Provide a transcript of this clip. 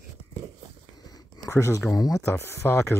Chris is going, what the fuck is